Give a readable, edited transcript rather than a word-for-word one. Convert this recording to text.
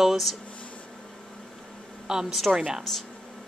Those story maps.